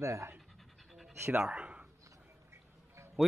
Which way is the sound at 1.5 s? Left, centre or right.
Right.